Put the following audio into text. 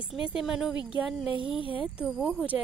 इसमें से मनोविज्ञान नहीं है तो वो हो जाएगा।